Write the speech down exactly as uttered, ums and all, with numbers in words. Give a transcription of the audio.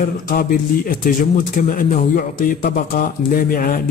قابل للتجمد، كما أنه يعطي طبقة لامعة.